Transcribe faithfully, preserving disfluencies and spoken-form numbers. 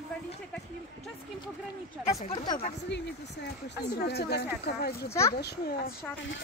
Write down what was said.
Walicie takim czeskim pograniczem. Sportowa. Tak z linii to sobie jakoś tam tak tu kawałek, że podeszły, a...